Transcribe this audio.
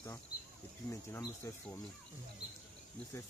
Et puis maintenant me faire former. Me faire.